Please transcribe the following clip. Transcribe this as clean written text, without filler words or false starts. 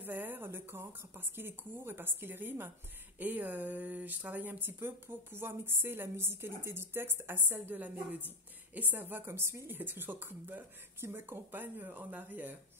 Vers le cancre parce qu'il est court et parce qu'il rime. Et je travaillais un petit peu pour pouvoir mixer la musicalité du texte à celle de la mélodie. Et ça va comme suit, il y a toujours Kumba qui m'accompagne en arrière.